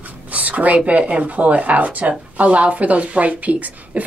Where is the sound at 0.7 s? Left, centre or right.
Right.